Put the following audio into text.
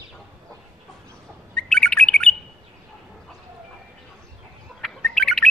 (no speech)